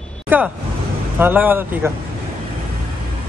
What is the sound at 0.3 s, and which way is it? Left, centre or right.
Speech, centre.